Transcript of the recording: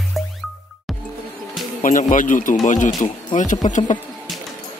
Banyak baju tuh, baju tuh. Ayo cepat cepat.